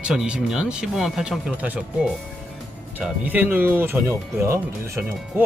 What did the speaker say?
2020년 15만 8천 km 타셨고, 자, 미세누유 전혀 없고요. 누유 전혀 없고.